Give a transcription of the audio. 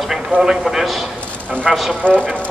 Has been calling for this and has support in